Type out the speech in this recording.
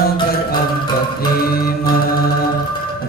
Berempat lima.